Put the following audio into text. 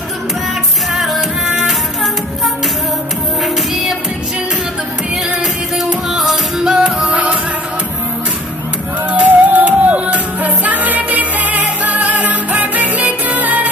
The backside of line. The affliction of the feeling leaves me wanting more. 'Cause I may be bad, but I'm perfectly good.